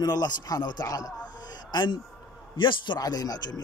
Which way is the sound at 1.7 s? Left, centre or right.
Left.